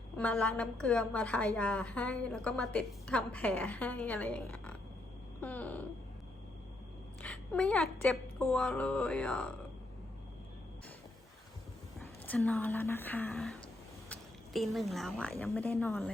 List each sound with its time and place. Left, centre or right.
0.2 s a woman's voice: centre
7.2 s a woman's voice: centre
11.9 s a woman's voice: centre